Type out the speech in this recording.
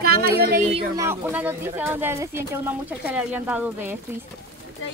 Cama, yo leí una noticia donde decían que a una muchacha le habían dado de esto.